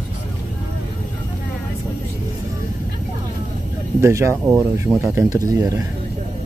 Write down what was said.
Deja o oră jumătate întârziere.